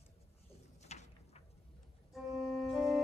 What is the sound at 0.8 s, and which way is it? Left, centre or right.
Pigeon, left.